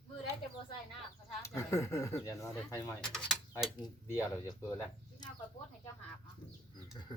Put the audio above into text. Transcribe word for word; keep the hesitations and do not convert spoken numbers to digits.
มือได้จะบ่ใส่น้ำเขาถามใจ เรียนว่าได้ไฟใหม่ไฟเดียวเราจะเปิดแล้ว ที่น้าคอยโพสให้เจ้าหาบเอา